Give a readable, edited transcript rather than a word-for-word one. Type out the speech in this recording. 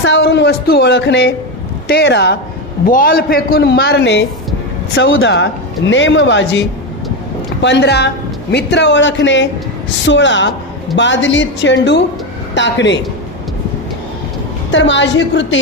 वासावरून वस्तू ओळखणे. 13, बॉल फेकून मारणे. 14, नेमबाजी. 15, मित्र ओळखणे. 16, बादलीत चेंडू टाकणे. तर माझी कृती.